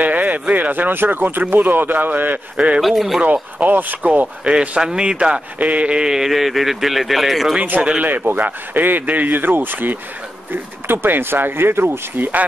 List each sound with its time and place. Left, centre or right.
0.0 s speech: right
2.5 s a man's voice: right
2.8 s speech: centre
3.5 s speech: right
4.5 s a man's voice: right
5.6 s speech: right
6.0 s speech: centre
8.0 s speech: right
12.2 s speech: right